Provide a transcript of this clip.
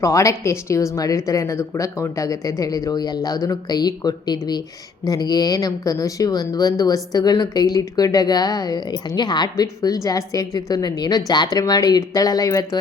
Product ಎಷ್ಟು use ಮಾಡಿರ್ತಾರೆ ಅನ್ನೋದು ಕೂಡ ಕೌಂಟ್ ಆಗುತ್ತೆ ಅಂತ ಹೇಳಿದರು. ಎಲ್ಲದನ್ನು ಕೈಗೆ ಕೊಟ್ಟಿದ್ವಿ. ನನಗೆ ನಮ್ಮ ಕನುಷಿ ಒಂದು ಒಂದು ವಸ್ತುಗಳನ್ನ ಕೈಲಿ ಇಟ್ಕೊಂಡಾಗ ಹಾಗೆ heart beat full ಜಾಸ್ತಿ ಆಗ್ತಿತ್ತು. ನಾನು ಏನೋ ಜಾತ್ರೆ ಮಾಡಿ ಇಡ್ತಾಳಲ್ಲ ಇವತ್ತು.